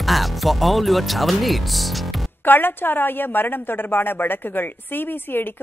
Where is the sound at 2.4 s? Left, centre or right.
Left.